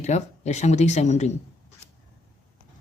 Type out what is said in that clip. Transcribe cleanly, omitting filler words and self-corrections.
Telegraph এর সাংবাদিক Simon ring.